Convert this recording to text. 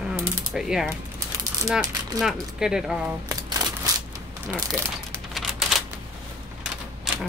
But yeah, not good at all. Not good.